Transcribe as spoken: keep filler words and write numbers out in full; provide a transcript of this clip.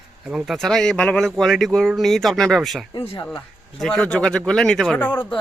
এবং তাছাড়া এই ভালো ভালো কোয়ালিটি গরু নিয়েই তো আপনার ব্যবসা। ইনশাল্লাহ। যে কেউ যোগাযোগ করলে নিতে পারবে। ছোট বড়।